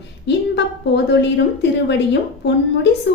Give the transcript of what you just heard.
இன்பப் போதொளிரும் திருவடியும் Ponmudi.